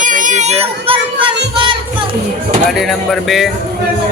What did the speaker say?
થઈ ગઈ છે. ગાડી નંબર 2.